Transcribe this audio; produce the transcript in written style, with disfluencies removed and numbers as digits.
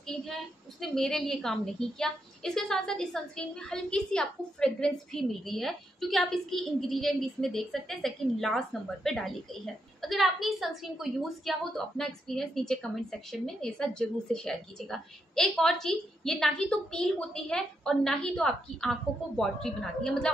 है, उसने मेरे लिए काम नहीं किया। इसके साथ साथ इस सनस्क्रीन में हल्की सी आपको फ्रेग्रेंस भी मिल रही है, क्योंकि आप इसकी इंग्रेडिएंट इसमें देख सकते हैं, second last number पे डाली गई है। अगर आपने इस सनस्क्रीन को यूज़ किया हो तो अपना एक्सपीरियंस नीचे कमेंट सेक्शन में मेरे साथ जरूर से शेयर कीजिएगा। एक और चीज़, ये ना ही तो पील होती है और ना ही तो आपकी आंखों को वाटरी बनाती है, मतलब।